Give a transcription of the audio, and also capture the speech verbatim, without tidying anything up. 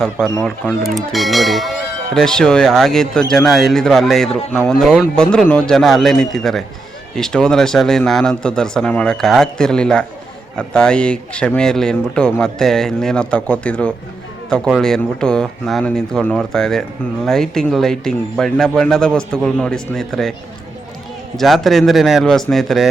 ಸ್ವಲ್ಪ ನೋಡಿಕೊಂಡು ನಿಂತ್ವಿ. ನೋಡಿ, ರಶ್ಶು ಆಗಿತ್ತು. ಜನ ಎಲ್ಲಿದ್ರು ಅಲ್ಲೇ ಇದ್ದರು. ನಾವು ಒಂದು ರೌಂಡ್ ಬಂದ್ರೂ ಜನ ಅಲ್ಲೇ ನಿಂತಿದ್ದಾರೆ. ಇಷ್ಟೊಂದು ರಶಲ್ಲಿ ನಾನಂತೂ ದರ್ಶನ ಮಾಡೋಕೆ ಆಗ್ತಿರಲಿಲ್ಲ. ಆ ತಾಯಿ ಕ್ಷಮೆ ಇರಲಿ ಅಂದ್ಬಿಟ್ಟು ಮತ್ತೆ ಇನ್ನೇನೋ ತಗೋತಿದ್ರು, ತಗೊಳ್ಳಿ ಅಂದ್ಬಿಟ್ಟು ನಾನು ನಿಂತ್ಕೊಂಡು ನೋಡ್ತಾಯಿದ್ದೆ. ಲೈಟಿಂಗ್ ಲೈಟಿಂಗ್, ಬಣ್ಣ ಬಣ್ಣದ ವಸ್ತುಗಳು ನೋಡಿ ಸ್ನೇಹಿತರೆ. ಜಾತ್ರೆ ಅಂದ್ರೇನೆ ಅಲ್ವಾ ಸ್ನೇಹಿತರೆ.